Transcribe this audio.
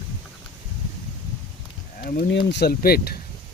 Ammonium sulphate.